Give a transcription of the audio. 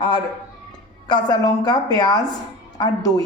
আর কাঁচা লঙ্কা, পেঁয়াজ আর দই।